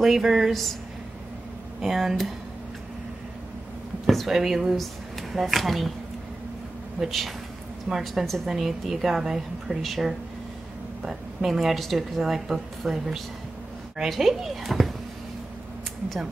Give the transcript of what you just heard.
Flavors, and this way we lose less honey, which is more expensive than the agave, I'm pretty sure. But mainly I just do it because I like both the flavors. Righty. Dump.